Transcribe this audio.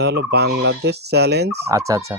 হলো বাংলাদেশ চ্যালেঞ্জ। আচ্ছা আচ্ছা।